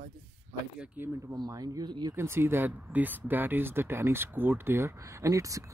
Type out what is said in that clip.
Why this idea came into my mind, you can see that that is the tennis court there, and it's